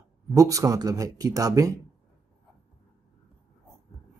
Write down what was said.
Books का मतलब है किताबें।